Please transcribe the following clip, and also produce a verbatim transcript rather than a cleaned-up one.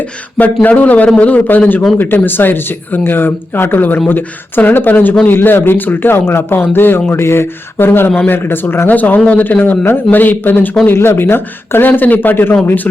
But நடுவில் வரும்போது ஒரு பதினஞ்சு பவுன் கிட்ட மிஸ் ஆயிருச்சு இங்கே ஆட்டோவில் வரும்போது. ஸோ அதனால பதினஞ்சு பவுன் இல்லை அப்படின்னு சொல்லிட்டு அவங்க அப்பா வந்து அவங்களுடைய வருங்கால மாமியார் கிட்ட சொல்கிறாங்க. ஸோ அவங்க வந்துட்டு என்ன பண்ணாங்க, இந்த மாதிரி பதினஞ்சு பவுன் இல்லை அப்படின்னா கல்யாணத்தை நிப்பாட்டிடுறோம் அப்படின்னு சொல்லி.